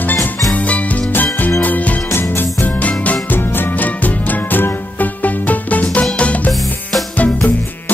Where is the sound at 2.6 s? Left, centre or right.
Left.